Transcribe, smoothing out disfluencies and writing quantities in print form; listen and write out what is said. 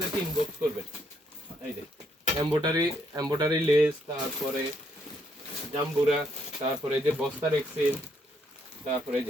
Inbox করবেন। এই যে এম্ব্রয়ডারি লেস, তারপরে জাম্বুরা, তারপরে এই যে বস্তার এক্সেল, তারপরে এই যে।